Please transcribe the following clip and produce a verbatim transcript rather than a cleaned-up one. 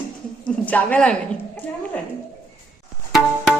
ঝামেলা নেই। ঝামেলা নেই।